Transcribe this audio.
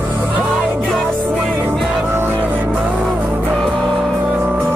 I guess we never really moved on.